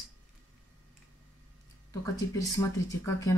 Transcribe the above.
Только теперь смотрите, как я